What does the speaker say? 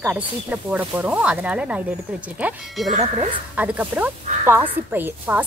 கடைசீட்டில் போட போகிறோம். அதனால் நான் இதை எடுத்து வச்சுருக்கேன். இவ்வளோ தான் ஃப்ரெண்ட்ஸ். அதுக்கப்புறம் பாசிப்பயிர்.